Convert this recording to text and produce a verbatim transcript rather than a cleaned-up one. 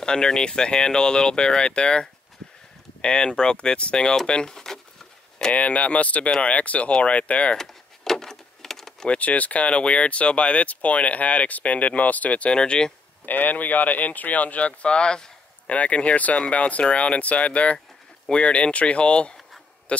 Underneath the handle a little bit right there, and broke this thing open. And that must have been our exit hole right there, which is kind of weird. So by this point it had expended most of its energy. And we got an entry on jug five, and I can hear something bouncing around inside there. Weird entry hole. The